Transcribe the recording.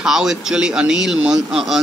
How actually Anil